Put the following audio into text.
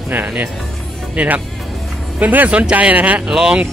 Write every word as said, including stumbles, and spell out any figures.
นะเนี่ย นี่ครับ เพื่อนๆสนใจนะฮะลอง